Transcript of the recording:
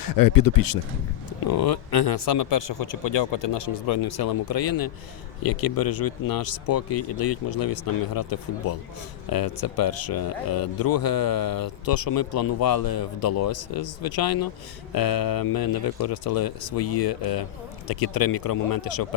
Підопічних? Ну, саме перше хочу подякувати нашим Збройним силам України, які бережуть наш спокій і дають можливість нам грати в футбол. Це перше. Друге, то, що ми планували, вдалося, звичайно. Ми не використали свої такі три мікромоменти, що в